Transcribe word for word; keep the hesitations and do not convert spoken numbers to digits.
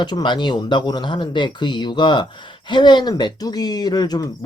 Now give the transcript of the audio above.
좀 많이 온다고는 하는데 그 이유가 해외에는 메뚜기를 좀.